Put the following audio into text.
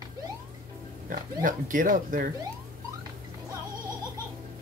No, no, get up there.